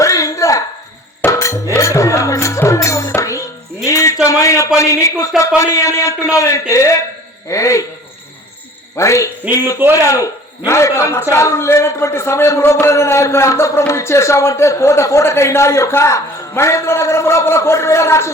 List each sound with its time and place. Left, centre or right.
0.0 s a sound: left
1.2 s music: left
3.8 s a man's voice: left
9.0 s a man's voice: left
9.8 s a man's voice: right
10.7 s a man's voice: left